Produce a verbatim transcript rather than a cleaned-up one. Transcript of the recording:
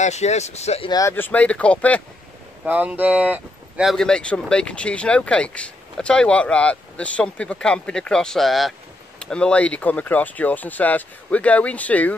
There she is, sitting there. I've just made a copy, and uh, now we're gonna make some bacon, cheese and oatcakes. I tell you what, right, there's some people camping across there, and the lady come across just and says, we're going soon.